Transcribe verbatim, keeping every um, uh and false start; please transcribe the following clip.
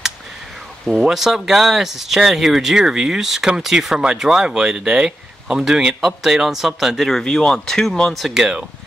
What's up guys, it's Chad here with G Reviews, coming to you from my driveway today. I'm doing an update on something I did a review on two months ago.